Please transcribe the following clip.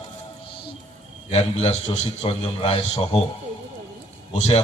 জ্ঞানবিলাস শশীরঞ্জন রায় সহ বসে।